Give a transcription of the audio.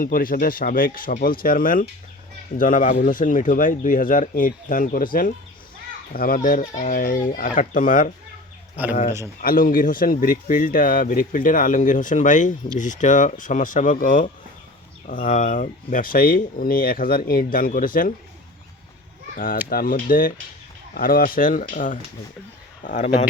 পরিষদের সাবেক সফল চেয়ারম্যান জনাব আবুল হোসেন মিঠু ভাই 2000 ইট দান করেছেন। আমাদের এই আকাটতমার আলমগীর হোসেন ব্রিকফিল্ডের আলমগীর হোসেন ভাই বিশিষ্ট সমাজসেবক ও ব্যবসায়ী, উনি 1000 ইট দান করেছেন। তার মধ্যে আরও আছেন আর।